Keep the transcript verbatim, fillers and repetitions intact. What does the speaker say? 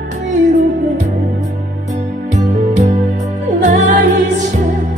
위로해. 나 이제.